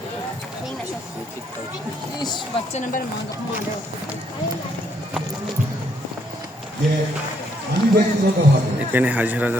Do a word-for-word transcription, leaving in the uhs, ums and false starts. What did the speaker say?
যে আমি ব্যক্তিগতভাবে এখানে হাজার হাজার।